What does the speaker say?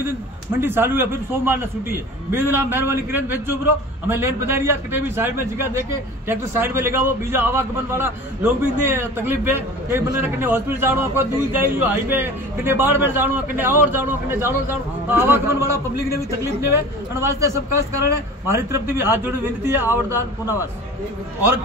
दिन मंडी चालू है, फिर सोमवार ने छुट्टी है। 2 दिन आप मेहरबानी करें बेचो बरो, हमें लेन पधारिया कटे भी साइड में जगह देखे ट्रैक्टर साइड में लगावो, बीजा आवागमन वाला लोग भी ने तकलीफ है, कई बने कने हॉस्पिटल जाणो, कोई दूर जाई हाईवे, कने बाड़मेर जाणो, कने और जाणो, कने जाणो जाणो, तो आवागमन वाला पब्लिक ने भी तकलीफ नहीं है। अण वास्ते सब काश्तकार ने मारी तरफ से भी हाथ जोड़े विनती है, आवरदान पुनावास। और।